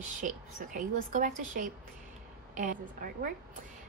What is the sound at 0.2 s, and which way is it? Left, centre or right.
A woman's voice, right.